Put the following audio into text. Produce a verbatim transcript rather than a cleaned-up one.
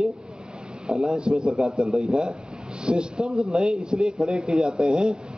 Alliance में सरकार चल रही है। सिस्टम्स नए इसलिए खड़े किए जाते हैं।